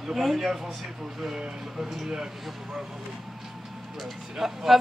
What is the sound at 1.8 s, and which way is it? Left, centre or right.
Speech, centre.